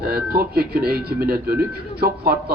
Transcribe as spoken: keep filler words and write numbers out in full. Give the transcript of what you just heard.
E, topyekün eğitimine dönük çok farklı.